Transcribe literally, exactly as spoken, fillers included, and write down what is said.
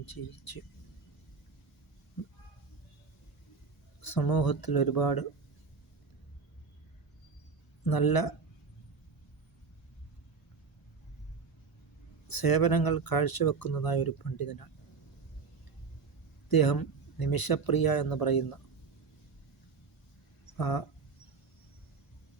ചെയ്യിച്ച് സമൂഹത്തിൽ ഒരുപാട് നല്ല സേവനങ്ങൾ കാഴ്ചവെക്കുന്നതായ ഒരു പണ്ഡിതനാണ്. അദ്ദേഹം നിമിഷപ്രിയ എന്ന് പറയുന്ന ആ.